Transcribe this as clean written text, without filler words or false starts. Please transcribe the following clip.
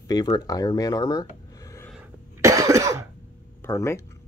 Favorite Iron Man armor. Pardon me.